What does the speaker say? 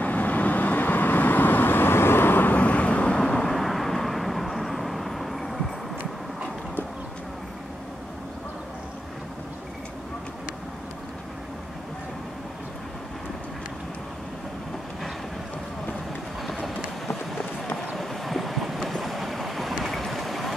(no speech)